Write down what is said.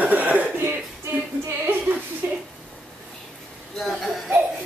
Do, do, do.